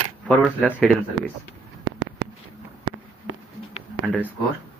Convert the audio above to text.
forward slash hidden service underscore.